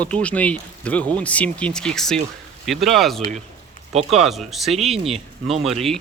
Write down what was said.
Потужний двигун 7 кінських сил. Відразу показую серійні номери.